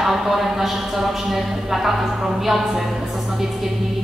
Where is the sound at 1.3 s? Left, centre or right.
Centre.